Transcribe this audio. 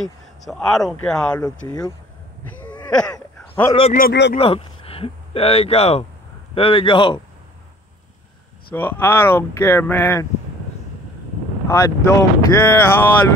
So I don't care how I look to you. Oh, look, look, look, look. There they go. There they go. So I don't care, man. I don't care how I